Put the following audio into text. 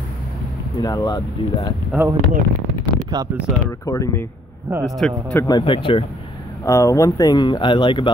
You're not allowed to do that. Oh, and look, the cop is recording me. Just took my picture. One thing I like about